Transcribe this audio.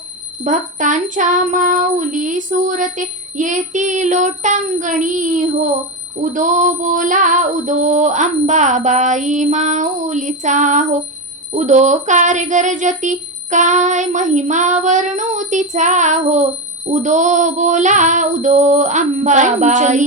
भक्तांच्या माऊली सुरते येती लोटांगणी हो. उदो बोला उदो अंबाबाई माऊलीचा हो. उदो कार्य गरजती काय महिमा वर्णू तिचा हो. उदो बोला उदो अंबाबाई.